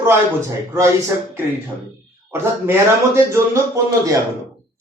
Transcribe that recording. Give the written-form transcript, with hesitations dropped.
ক্রয় বোঝায়, ক্রয় হিসাব ক্রেডিট হবে, অর্থাৎ মেরামতের জন্য পণ্য দেয়া হলো।